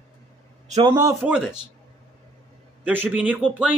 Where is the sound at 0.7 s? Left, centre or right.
Right.